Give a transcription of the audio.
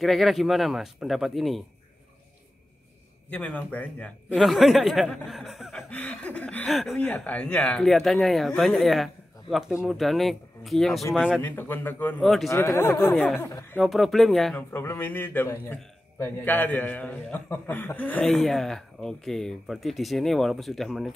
Kira-kira gimana, Mas, pendapat ini? Ya memang banyak. Memang banyak ya. Kelihatannya. Kelihatannya ya banyak ya. Waktu muda nih yang semangat. Tapi Di sini tekun-tekun. Oh, di sini tekun-tekun ya. No problem ya. No problem ini udah Banyak banyak kan ya. Iya, oke. Berarti di sini walaupun sudah menikah.